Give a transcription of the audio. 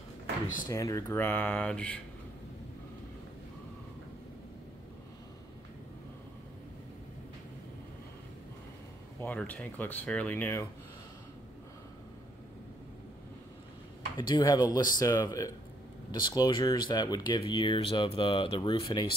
Pretty standard garage. Water tank looks fairly new. I do have a list of disclosures that would give years of the roof and AC.